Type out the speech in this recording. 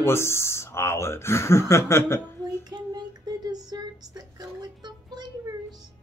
Was solid. Oh, we can make the desserts that go with the flavors.